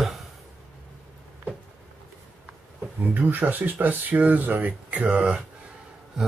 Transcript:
Une douche assez spacieuse avec